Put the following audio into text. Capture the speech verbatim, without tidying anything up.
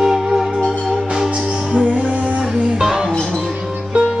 To carry on.